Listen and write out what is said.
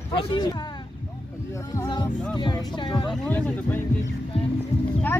How do you?